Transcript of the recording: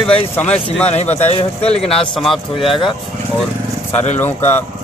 भाई समय सीमा नहीं बताई जा सकते, लेकिन आज समाप्त हो जाएगा और सारे लोगों का।